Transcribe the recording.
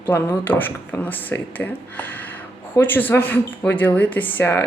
Планую трошки поносити. Хочу з вами поділитися.